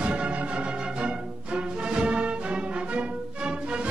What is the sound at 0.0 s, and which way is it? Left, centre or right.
Music, right.